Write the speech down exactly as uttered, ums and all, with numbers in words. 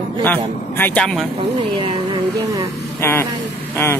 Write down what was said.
À, hai trăm hả? Còn này là hàng gieo hạt. À, à.